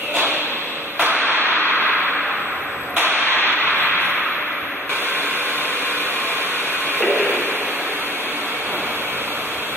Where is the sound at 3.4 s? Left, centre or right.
Left.